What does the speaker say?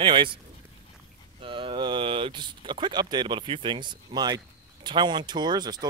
Anyways, just a quick update about a few things. My Taiwan tours are still